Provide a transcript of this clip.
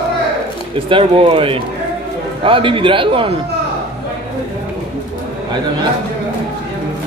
Starboy. Ah, Baby Dragon. Ahí nomás.